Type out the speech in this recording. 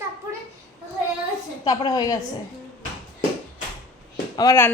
তারপরে হয়ে গেছে। তারপরে হয়ে গেছে। আমার রান্না।